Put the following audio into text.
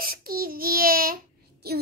कीजिए।